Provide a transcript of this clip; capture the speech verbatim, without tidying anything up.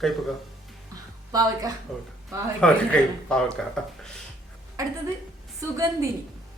കൈപ്പക്ക. പാവക്ക. പാവക്ക. പാവക്ക. കൈ പാവക്ക. അടുത്തത് സുഗന്ധിനി.